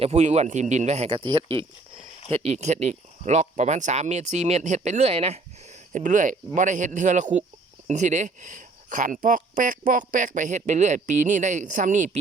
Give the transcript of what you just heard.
ดี๋ยวผู้อ้วนถิ่มดินไว้ให้ก็สิเฮ็ดอีก เฮ็ดอีก เฮ็ดอีก ล็อกประมาณ 3 เมตร 4 เมตร เฮ็ดไปเรื่อยนะ เฮ็ดไปเรื่อย บ่ได้เฮ็ดเทื่อละคุจั่งซี้เด้ ขันปอกแป๊กปอกแป๊กไป เฮ็ดไปเรื่อย ปีนี้ได้ส่ำนี้ ปี